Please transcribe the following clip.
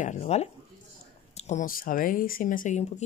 ¿Vale? Como sabéis, si me seguís un poquito.